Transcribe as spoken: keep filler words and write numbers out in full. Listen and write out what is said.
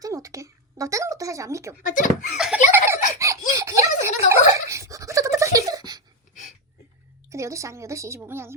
뜨면 어떡해? 나 뜨는 것도 사실 안 믿겨. 아, 뜨면 이러면서 누른다고? 근데 여덟 시 아니면 여덟 시 이십오 분이라는.